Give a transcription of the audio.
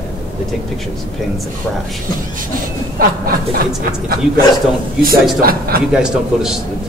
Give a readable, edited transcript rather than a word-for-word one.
They take pictures, pins, a crash. You guys don't go to.